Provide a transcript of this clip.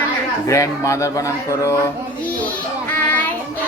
Grand mother বানান করো। GR।